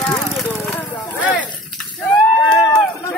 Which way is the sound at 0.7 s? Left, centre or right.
Left.